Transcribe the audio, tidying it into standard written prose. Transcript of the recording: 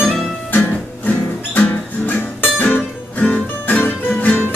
(no speech)